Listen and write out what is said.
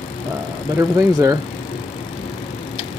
But everything's there.